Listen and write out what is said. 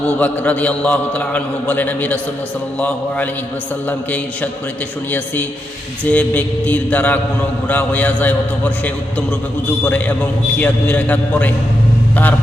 আবু বকর রাদিয়াল্লাহু তাআলা আনহু বলেন, আমি রাসূলুল্লাহ সাল্লাল্লাহু আলাইহি ওয়াসাল্লামকে ইরশাদ করিতে শুনিয়াছি, যে ব্যক্তির দ্বারা কোনো গুনাহ হইয়া যায় অতঃপর সে উত্তম রূপে উযু করে এবং উঠিয়া 2 রাকাত পড়ে, তার।